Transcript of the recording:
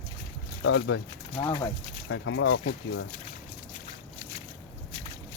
ચાલ ભાઈ. હા ભાઈ. કંઈક હમણાં શું થયું?